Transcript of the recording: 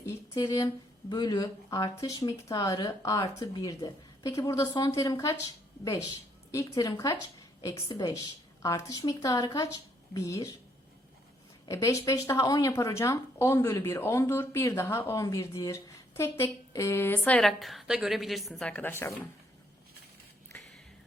İlk terim bölü artış miktarı artı 1'di. Peki burada son terim kaç? 5. İlk terim kaç? Eksi 5. Artış miktarı kaç? 1. 5 5 daha 10 yapar hocam. 10 bölü 1 10'dur. 1 daha 11'dir. Tek tek sayarak da görebilirsiniz arkadaşlar bunu.